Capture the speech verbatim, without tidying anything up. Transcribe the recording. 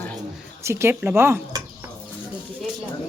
สิเก็บแล้วบ่ สิเก็บแล้ว.